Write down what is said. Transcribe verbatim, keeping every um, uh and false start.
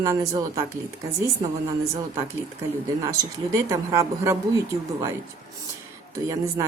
Вона не золота клітка. Звісно, вона не золота клітка, люди. Наших людей там граб, грабують і вбивають. То я не знаю.